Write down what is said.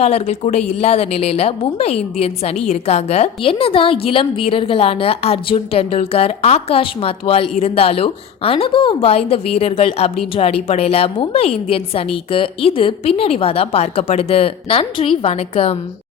கூட இல்லாத நிலையில மும்பை இந்தியன்ஸ் அணி இருக்காங்க. என்னதான் இளம் வீரர்களான அர்ஜுன் டெண்டுல்கர், ஆகாஷ் மத்வால் இருந்தாலும் அனுபவம் வாய்ந்த வீரர்கள் அப்படின்ற அடிப்படையில மும்பை இந்தியன்ஸ் அணிக்கு இது பின்னடைவாதான் பார்க்கப்படுது. நன்றி, வணக்கம்.